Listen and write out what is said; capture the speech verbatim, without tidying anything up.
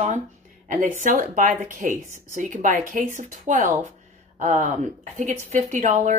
And they sell it by the case. So you can buy a case of twelve. Um, I think it's fifty dollars.